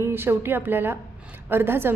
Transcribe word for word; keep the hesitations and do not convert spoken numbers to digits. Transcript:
शेवटी आपल्याला अर्धा चमचा.